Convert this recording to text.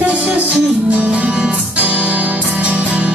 た写真を。